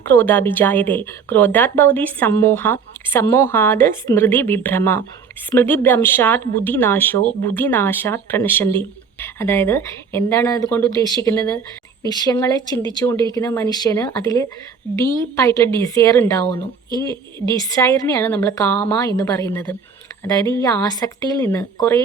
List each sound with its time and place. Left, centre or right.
0.0 s speech: centre
17.1 s a woman's voice: centre
17.7 s speech: centre